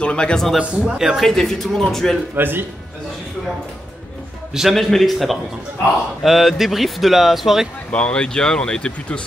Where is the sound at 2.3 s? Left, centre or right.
Right.